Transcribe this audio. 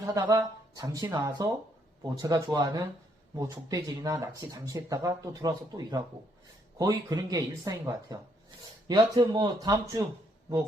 하다가 잠시 나와서 뭐 제가 좋아하는 뭐 족대질이나 낚시 잠시 했다가 또 들어와서 또 일하고 거의 그런 게 일상인 것 같아요. 여하튼 뭐 다음 주 뭐.